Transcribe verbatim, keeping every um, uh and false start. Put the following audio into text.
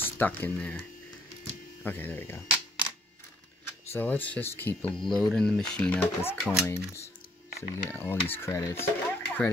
Stuck in there. Okay, there we go. So let's just keep loading the machine up with coins. So you get all these credits. Credits.